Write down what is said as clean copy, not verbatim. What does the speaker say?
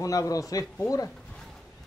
Una Brunswick pura.